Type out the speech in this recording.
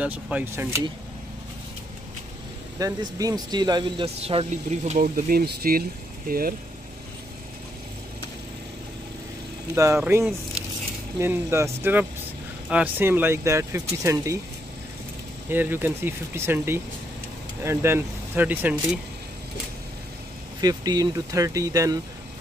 Also 5 centi. Then this beam steel, I will just shortly brief about the beam steel here. The rings, mean the stirrups are same like that, 50 centi. Here you can see 50 centi and then 30 centi, 50 into 30, then.